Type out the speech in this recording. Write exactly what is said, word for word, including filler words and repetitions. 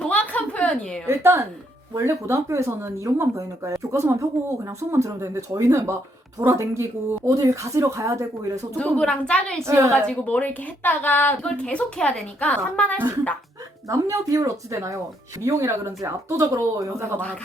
정확한 표현이에요. 일단 원래 고등학교에서는 이론만 배우니까 교과서만 펴고 그냥 수업만 들으면 되는데 저희는 막 돌아댕기고 어딜 가지러 가야 되고 이래서 조금 누구랑 짝을 지어가지고 뭐를 이렇게 했다가 이걸 계속 해야 되니까 산만할 수 있다. 남녀 비율 어찌 되나요? 미용이라 그런지 압도적으로 여자가 많았다.